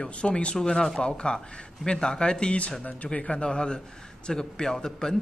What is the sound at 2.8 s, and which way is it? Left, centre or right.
A man's voice, left.